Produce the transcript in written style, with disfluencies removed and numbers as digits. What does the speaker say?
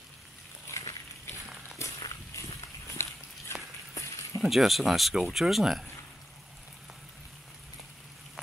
Oh, just a nice sculpture, isn't it?